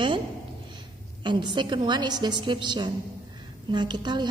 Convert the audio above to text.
And the second one is description. Nah, kita lihat.